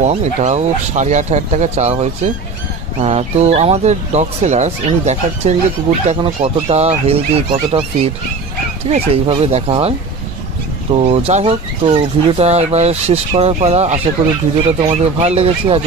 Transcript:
কম, এটাও 8,500 টাকা চাওয়া হয়েছে। তো আমাদের ডগ সেলার্স উনি দেখাচ্ছেন যে কুকুরটা এখনও কতটা হেলদি, কতটা ফিট, ঠিক আছে, এইভাবে দেখা হয়। তো যাই হোক, তো ভিডিওটা এবার শেষ করার পালা। আশা করি ভিডিওটা তোমাদের ভালো লেগেছে। আর